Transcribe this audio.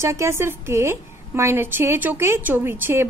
क्या सिर्फ k minus 6 चौके 24, 6।